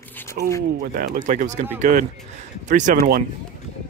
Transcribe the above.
Oh, that looked like it was going to be good. 371.